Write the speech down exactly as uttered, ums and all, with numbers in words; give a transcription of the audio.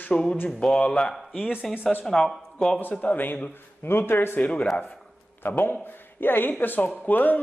Show de bola e sensacional, igual você está vendo no terceiro gráfico, tá bom? E aí, pessoal, quando